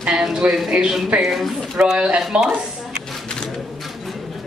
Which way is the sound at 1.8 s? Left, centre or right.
Right.